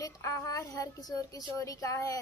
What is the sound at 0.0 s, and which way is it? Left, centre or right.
Speech, left.